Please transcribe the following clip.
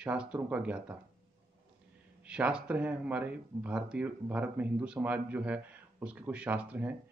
शास्त्रों का ज्ञाता। शास्त्र हैं हमारे भारत में हिंदू समाज जो है उसके कुछ शास्त्र हैं।